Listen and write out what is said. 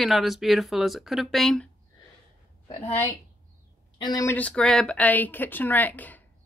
Not as beautiful as it could have been, but hey. And then we just grab a kitchen rack.